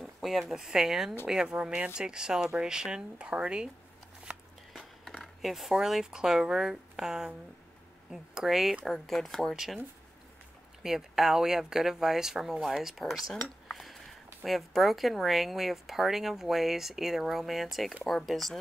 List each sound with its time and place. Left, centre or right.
0.0 s speech: centre
1.2 s speech: centre
4.7 s speech: centre
10.8 s speech: centre